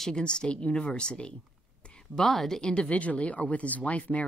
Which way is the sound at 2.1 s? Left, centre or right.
Centre.